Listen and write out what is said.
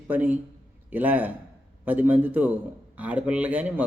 పని ఇలా 10 మందితో ఆడపిల్లలు కానీ.